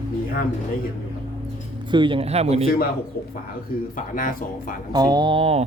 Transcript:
มี50,000ให้เห็นอยู่ครับ คือยังไง50,000นี้ ผมซื้อมาหกหกฝาก็คือฝาหน้าสองฝาหลัง อ๋อ สี่